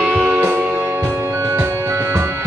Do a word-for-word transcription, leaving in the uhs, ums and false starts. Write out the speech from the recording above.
(no speech)